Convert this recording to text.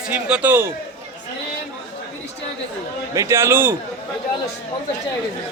সিম কত? মেটে আলু?